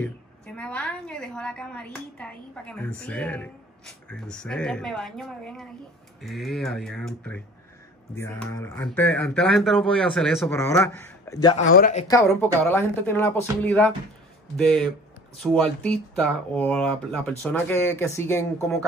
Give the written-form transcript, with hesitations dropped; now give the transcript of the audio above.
Yo me baño y dejo la camarita ahí para que me ¿En serio? ¿En serio? Mientras me baño me ven aquí. Adiantre. Diablo. Antes la gente no podía hacer eso, pero ahora es cabrón porque ahora la gente tiene la posibilidad de su artista o la persona que siguen como